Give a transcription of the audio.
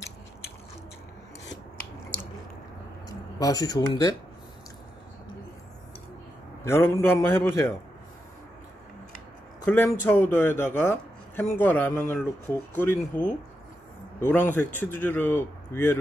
맛이 좋은데? 여러분도 한번 해보세요. 클램 차우더에다가 햄과 라면을 넣고 끓인 후 노란색 치즈를 위에.